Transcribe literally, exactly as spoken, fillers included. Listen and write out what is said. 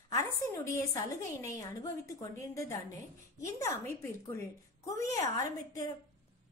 அரசினுடைய சலுகையினை அனுபவித்துக் கொண்டிருந்ததான இந்த அமைப்பிற்குள் குவிய ஆரம்பித்த.